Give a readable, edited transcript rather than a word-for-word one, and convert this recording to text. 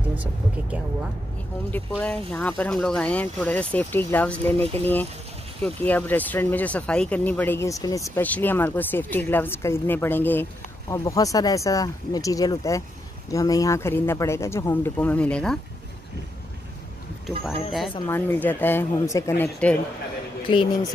हूँ सबको कि क्या हुआ। ये होम डिपो है, यहाँ पर हम लोग आए हैं थोड़ा सा सेफ्टी ग्लव्स लेने के लिए, क्योंकि अब रेस्टोरेंट में जो सफाई करनी पड़ेगी उसके लिए स्पेशली हमारे को सेफ्टी ग्लव्स ख़रीदने पड़ेंगे और बहुत सारा ऐसा मटेरियल होता है जो हमें यहाँ ख़रीदना पड़ेगा जो होम डिपो में मिलेगा। To buy that सामान मिल जाता है होम से कनेक्टेड, क्लीनिंग।